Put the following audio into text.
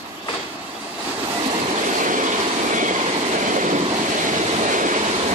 (no speech)